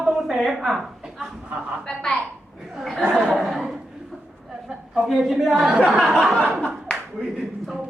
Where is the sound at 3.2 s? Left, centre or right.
Centre.